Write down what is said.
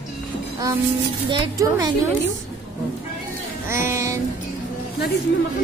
There are two menus and.